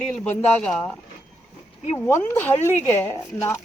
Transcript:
ಇಲ್ಲಿ ಬಂದಾಗ ಈ ಒಂದು ಹಳ್ಳಿಗೆ.